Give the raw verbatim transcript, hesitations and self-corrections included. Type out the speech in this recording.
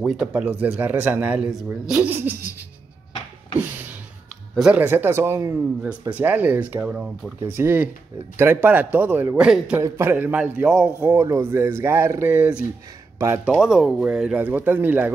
Agüita para los desgarres anales, güey. Esas recetas son especiales, cabrón, porque sí, trae para todo el güey, trae para el mal de ojo, los desgarres y para todo, güey, las gotas milagrosas.